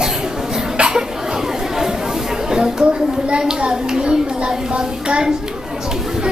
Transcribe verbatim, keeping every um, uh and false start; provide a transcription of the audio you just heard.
Logo kumpulan kami melambangkan.